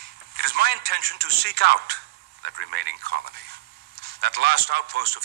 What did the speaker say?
It is my intention to seek out that remaining colony, that last outpost of